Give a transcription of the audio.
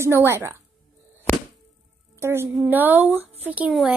No way, bro. There's no freaking way.